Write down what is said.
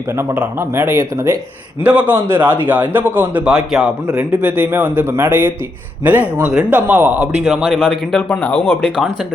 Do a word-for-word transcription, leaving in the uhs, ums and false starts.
இப்போ என்ன பண்ணுறாங்கன்னா, மேடை ஏற்றுனதே இந்த பக்கம் வந்து ராதிகா, இந்த பக்கம் வந்து பாக்கியா அப்படின்னு ரெண்டு பேர்த்தையுமே வந்து இப்போ மேடை ஏற்றி, என்னதே உனக்கு ரெண்டு அம்மாவா அப்படிங்கிற மாதிரி எல்லாரும் கிண்டல் பண்ண, அவங்க அப்படியே கான்சென்ட்ரேட்.